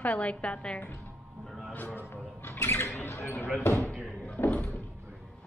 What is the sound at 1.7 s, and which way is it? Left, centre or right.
Speech, left.